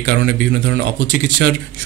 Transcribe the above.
কারণে বিভিন্ন ধরনের অপচিকিৎসার।